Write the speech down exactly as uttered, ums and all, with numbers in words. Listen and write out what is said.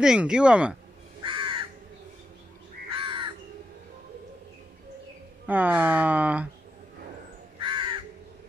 ඉතින් කිව්වම. ආ.